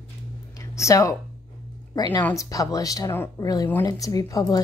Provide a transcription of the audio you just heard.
So right now it's published. I don't really want it to be published.